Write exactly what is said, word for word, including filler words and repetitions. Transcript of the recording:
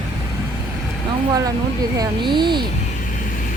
น้องวรนุชอยู่แถวนี้